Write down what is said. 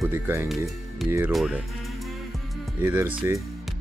दिखाएंगे। ये रोड है, इधर से।